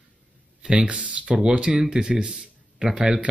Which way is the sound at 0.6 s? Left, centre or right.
Right.